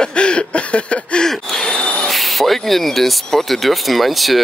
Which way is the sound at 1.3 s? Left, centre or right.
Centre.